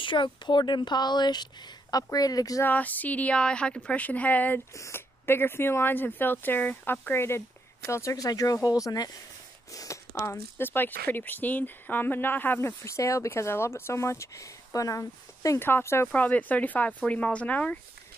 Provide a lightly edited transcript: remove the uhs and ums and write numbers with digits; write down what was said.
Stroke ported and polished, upgraded exhaust, CDI, high compression head, bigger fuel lines and filter, upgraded filter because I drilled holes in it. This bike is pretty pristine. I'm not having it for sale because I love it so much, but thing tops out probably at 35-40 miles an hour.